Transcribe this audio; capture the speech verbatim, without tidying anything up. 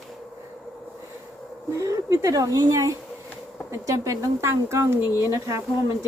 มีแต่ดอกใหญ่ๆมันจำเป็นต้องตั้งกล้องอย่างนี้นะคะ เพราะว่ามันจะ